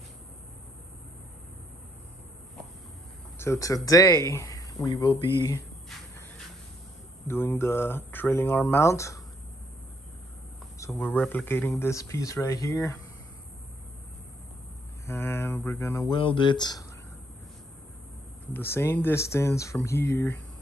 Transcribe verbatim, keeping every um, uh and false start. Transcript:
So today we will be doing the trailing arm mount. So we're replicating this piece right here, and we're gonna weld it from the same distance from here.